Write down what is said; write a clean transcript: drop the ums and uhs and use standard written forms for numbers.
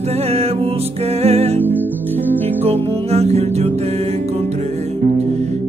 Te busqué y como un ángel yo te encontré.